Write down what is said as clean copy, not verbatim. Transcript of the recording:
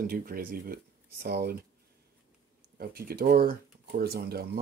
Too crazy, but solid. El Picador, Corazon del